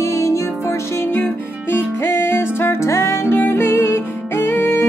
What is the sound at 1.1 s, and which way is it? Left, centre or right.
Music, left.